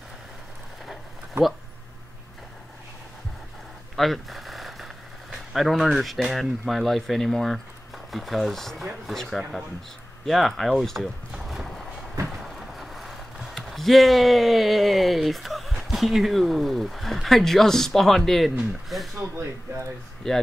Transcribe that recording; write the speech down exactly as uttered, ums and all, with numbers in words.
What? I... I don't understand my life anymore because Wait, do you have the face this crap cam on? happens. Yeah, I always do. Yay! Fuck you! I just spawned in! Dead Soul Blade, guys. Yeah.